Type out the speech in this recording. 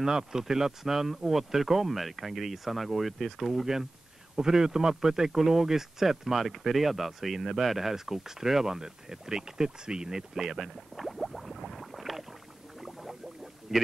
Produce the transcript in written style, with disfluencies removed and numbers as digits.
Natt och till att snön återkommer kan grisarna gå ut i skogen. Och förutom att på ett ekologiskt sätt markbereda så innebär det här skogströvandet ett riktigt svinigt leverne.